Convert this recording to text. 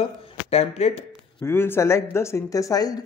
Template, we will select the synthesized.